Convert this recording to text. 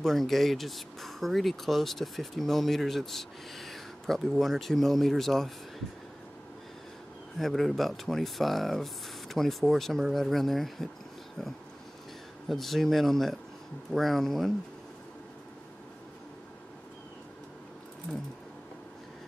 And gauge, it's pretty close to 50 millimeters. It's probably 1 or 2 millimeters off. I have it at about 25, 24, somewhere right around there. So let's zoom in on that brown one.